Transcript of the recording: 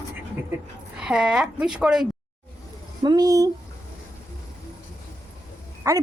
হ্যাঁ, এক পিস করে। মাম্মি, আরে।